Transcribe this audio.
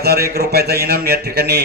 1001 रुपयाचा इनाम या ठिकाणी.